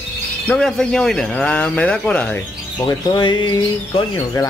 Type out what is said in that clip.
No voy a enseñar hoy nada, me da coraje. Porque estoy, coño, que la